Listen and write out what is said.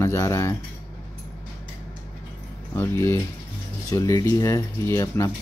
जा रहा है। और ये जो लेडी है ये अपना।